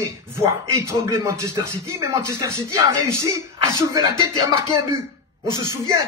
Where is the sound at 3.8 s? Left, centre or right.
Centre.